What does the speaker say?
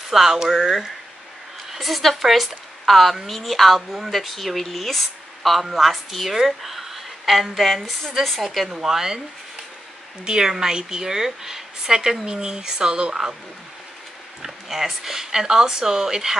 Flower. This is the first mini album that he released last year. And then this is the second one, Dear My Dear, second mini solo album. Yes, and also it